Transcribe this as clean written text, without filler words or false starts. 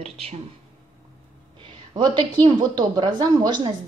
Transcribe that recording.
Вот таким вот образом можно